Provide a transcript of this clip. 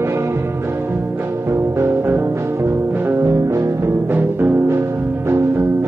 (no speech)